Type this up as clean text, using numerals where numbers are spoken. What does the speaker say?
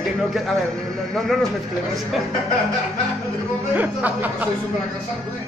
Que no, que, a ver, no nos mezclemos. De momento, no soy súper casado, ¿eh?